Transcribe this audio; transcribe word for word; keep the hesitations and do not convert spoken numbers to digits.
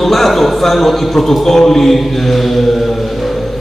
Un lato fanno i protocolli eh,